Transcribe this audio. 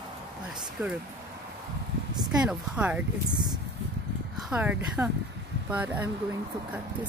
Baskerve. It's kind of hard. It's hard, but I'm going to cut this.